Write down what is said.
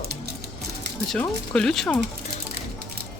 Цього колючого?